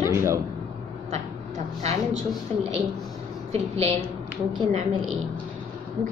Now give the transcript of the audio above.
جميل أوي. طيب، طب تعالى نشوف في الايه، في ال plan ممكن نعمل إيه. ممكن.